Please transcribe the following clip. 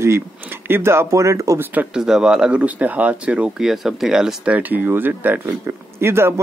If the opponent obstructs the ball, अगर उसने हाथ से रोकी या something else that he use it, that will be. If the